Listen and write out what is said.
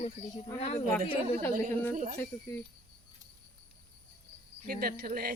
খিদার ঠেলে।